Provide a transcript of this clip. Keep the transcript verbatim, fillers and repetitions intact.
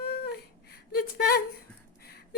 Lütfen.